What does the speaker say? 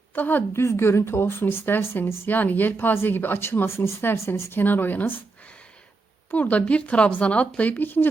Daha düz görüntü olsun isterseniz, yani yelpaze gibi açılmasın isterseniz kenar oyanız, burada bir trabzan atlayıp ikinci